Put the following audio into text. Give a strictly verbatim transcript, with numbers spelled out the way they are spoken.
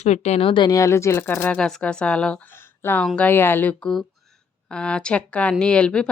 పెట్టాను. ధనియాలు, జీలకర్ర, గసగసాలు, లవంగా, యాలకు, చెక్క అన్నీ కలిపి.